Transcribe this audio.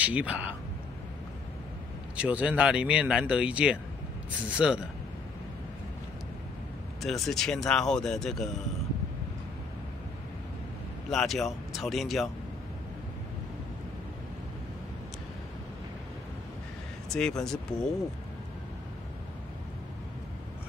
奇葩，九层塔里面难得一见，紫色的。这个是扦插后的这个辣椒，朝天椒。这一盆是薄雾。